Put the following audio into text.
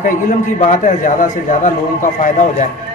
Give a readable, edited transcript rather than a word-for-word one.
इल्म की बात है, ज़्यादा से ज़्यादा लोगों का फ़ायदा हो जाए।